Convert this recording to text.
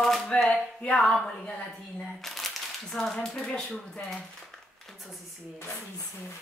Vabbè, io amo le galatine, mi sono sempre piaciute. Non so se si vede. Sì.